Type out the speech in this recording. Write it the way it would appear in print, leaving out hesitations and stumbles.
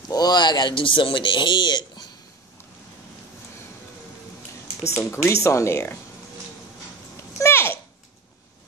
Boy, I gotta do something with the head. Put some grease on there. Matt!